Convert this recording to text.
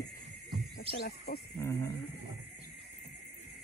Esta es la esposa.